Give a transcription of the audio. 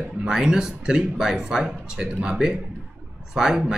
-3 by 5 છેદમાં 2, 5.